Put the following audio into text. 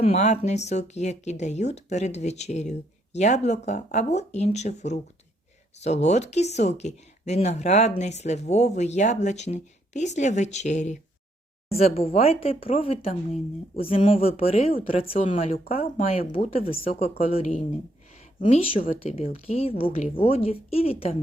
Томатний сок, який дають перед вечерею, яблука або інші фрукти. Солодкі соки – виноградний, сливовий, яблучний – після вечері. Не забувайте про вітаміни. У зимовий період раціон малюка має бути висококалорійним, вміщувати білки, вуглеводів і вітаміни.